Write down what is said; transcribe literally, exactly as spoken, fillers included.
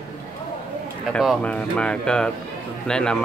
แล้วก็ มามาก็แนะนำ